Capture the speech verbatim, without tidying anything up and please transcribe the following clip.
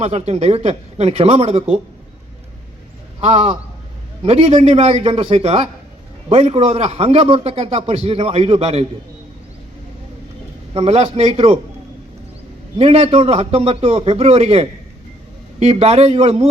ಮಾತಾಡ್ತೀನಿ, ದಯವಿಟ್ಟು ನನಗೆ ಕ್ಷಮ ಮಾಡಬೇಕು. ಆ ನದಿ ದಂಡಿ ಮ್ಯಾಗ ಜನರು ಸಹಿತ ಬಯಲು ಕೊಡೋದ್ರೆ ಹಂಗೆ ಬರ್ತಕ್ಕಂಥ ಪರಿಸ್ಥಿತಿ ನಮ್ಮ ಐದು ಬ್ಯಾರೇಜು. ನಮ್ಮೆಲ್ಲ ಸ್ನೇಹಿತರು ನಿರ್ಣಯ ತಗೊಂಡ್ರು ಹತ್ತೊಂಬತ್ತು ಫೆಬ್ರವರಿಗೆ ಈ ಬ್ಯಾರೇಜ್ಗಳು ಮೂರು.